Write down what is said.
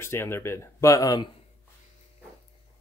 Understand their bid. But